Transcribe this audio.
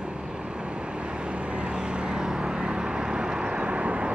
(no speech)